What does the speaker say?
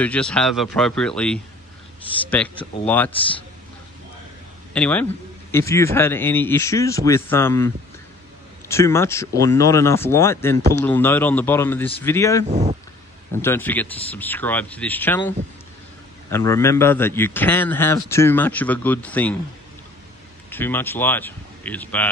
Just have appropriately spec'd lights. Anyway, if you've had any issues with too much or not enough light, then put a little note on the bottom of this video. And don't forget to subscribe to this channel. And remember that you can have too much of a good thing. Too much light is bad.